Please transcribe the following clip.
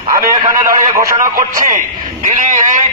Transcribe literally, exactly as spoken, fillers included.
আমি এখানে দাঁড়িয়ে ঘোষণা করছি, তিনি এই।